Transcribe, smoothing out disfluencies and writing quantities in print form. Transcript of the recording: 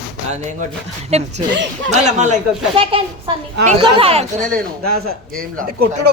నేను కొట్టినా. మళ్ళా మళ్ళా ఇంకొకసారి. సెకండ్ సన్నీ. ఇంకోసారి. లేను దాస. గేమ్ లా. అంటే కొట్టుడు.